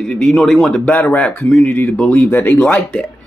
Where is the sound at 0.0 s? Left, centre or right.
Centre.